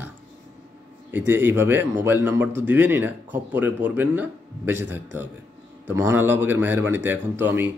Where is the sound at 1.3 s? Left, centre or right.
Centre.